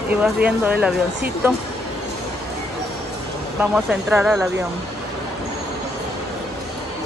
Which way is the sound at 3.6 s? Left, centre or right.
Centre.